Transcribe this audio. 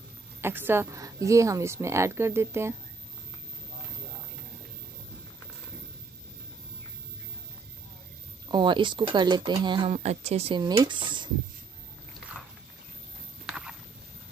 Extra, ये हम इसमें ऐड कर देते हैं और इसको कर लेते हैं हम अच्छे से मिक्स।